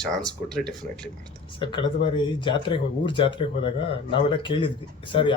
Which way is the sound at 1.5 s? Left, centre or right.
Centre.